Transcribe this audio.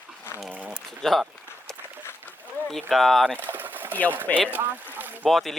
อ๋อ สุดยอด อีกานี่ เอี่ยวเป็ด บอติ